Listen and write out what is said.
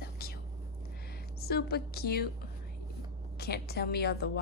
So cute. Super cute. Can't tell me otherwise.